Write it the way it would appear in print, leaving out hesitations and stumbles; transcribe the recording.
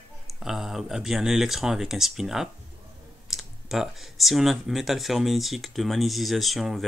Bien un électron avec un spin up. Bah, si on a un métal ferromagnétique de magnétisation